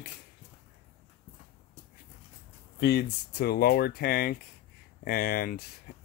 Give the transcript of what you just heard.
Feeds to the lower tank, and